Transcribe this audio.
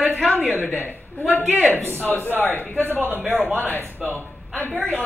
Out of town the other day. What gives? Oh, sorry. Because of all the marijuana I smoke, I'm very